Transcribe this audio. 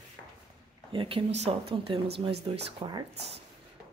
E aqui no sótão temos mais dois quartos.